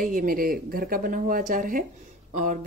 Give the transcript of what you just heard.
ये मेरे घर का बना हुआ अचार है और।